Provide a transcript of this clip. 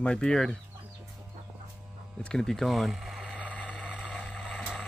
My beard, it's gonna be gone.